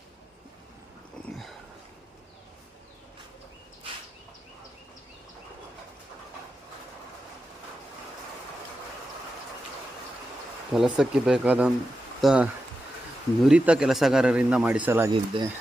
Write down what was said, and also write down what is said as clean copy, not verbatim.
ಕೆಲಸಕ್ಕೆ ಬೇಕಾದಂಥ ನುರಿತ ಕೆಲಸಗಾರರಿಂದ ಮಾಡಿಸಲಾಗಿದೆ.